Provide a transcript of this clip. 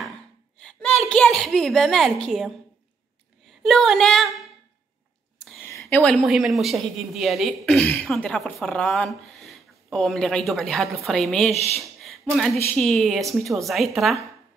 مالك يا الحبيبة، مالك يا لونا. ايوا المهم المشاهدين ديالي غنديرها في الفران وملي غيذوب عليها هاد الفريميج. المهم عندي شي سميتو زعيتره.